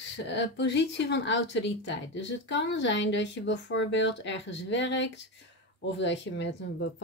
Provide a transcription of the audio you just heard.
Positie van autoriteit. Dus het kan zijn dat je bijvoorbeeld ergens werkt of dat je met een